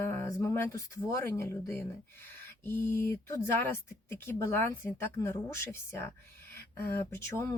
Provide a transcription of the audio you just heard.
з моменту створення людини. І тут зараз такий баланс, він так нарушився. Причому